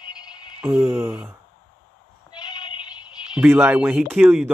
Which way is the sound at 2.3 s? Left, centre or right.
Centre.